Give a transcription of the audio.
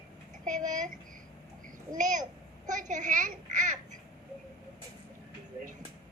Flavor milk. Put your hand up.